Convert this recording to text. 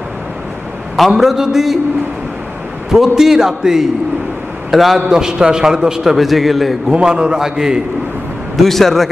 আমরা যদি প্রতি রাতেই রাত 10টা 10:30 বেজে গেলে ঘুমানোর আগে 2-4।